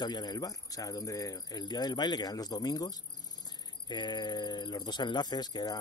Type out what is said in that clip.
Había en el bar. O sea, donde el día del baile, que eran los domingos, los dos enlaces, que eran